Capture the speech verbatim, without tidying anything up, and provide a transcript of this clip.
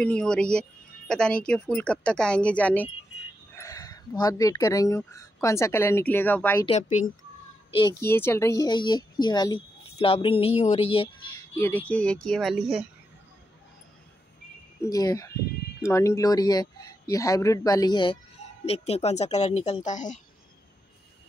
नहीं हो रही है, पता नहीं कि फूल कब तक आएंगे जाने। बहुत वेट कर रही हूँ कौन सा कलर निकलेगा, वाइट या पिंक। एक ये चल रही है, ये ये वाली फ्लावरिंग नहीं हो रही है। ये देखिए एक ये वाली है, ये मॉर्निंग ग्लोरी है, ये हाइब्रिड वाली है। देखते हैं कौन सा कलर निकलता है।